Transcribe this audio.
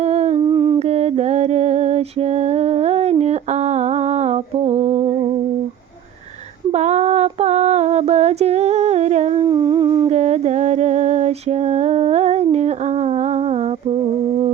દર્શન આપો, બાપા બજરંગ દર્શન આપો.